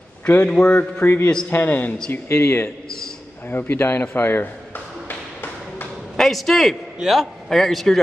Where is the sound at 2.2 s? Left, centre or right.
Left.